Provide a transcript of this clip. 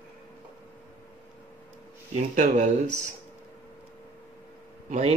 Intervals.